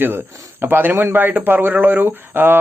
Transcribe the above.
അപ്പോൾ അതിനു മുൻപായിട്ട് പറവൂരുള്ള ഒരു